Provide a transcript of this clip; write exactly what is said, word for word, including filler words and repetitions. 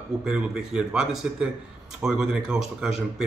U periodu dve hiljade dvadesete. Ove godine, kao što kažem, pet